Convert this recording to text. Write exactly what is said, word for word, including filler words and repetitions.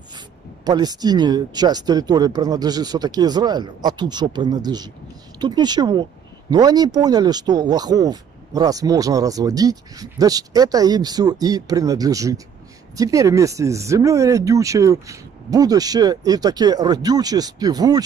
В Палестине часть территории принадлежит все-таки Израилю, а тут что принадлежит? Тут ничего. Но они поняли, что лохов раз можно разводить, значит, это им все и принадлежит. Теперь вместе с землей родючей будущее и такие родючие, спевучие.